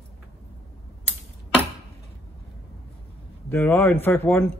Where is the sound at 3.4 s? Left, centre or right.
Centre.